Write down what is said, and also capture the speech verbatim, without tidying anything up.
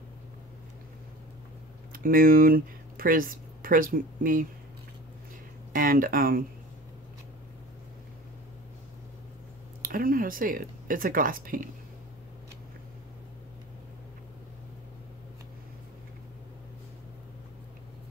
Moon, Pris, Prisme, and um, I don't know how to say it. It's a glass paint.